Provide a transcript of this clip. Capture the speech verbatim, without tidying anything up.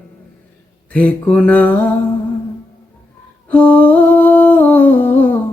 থেকো না। ও।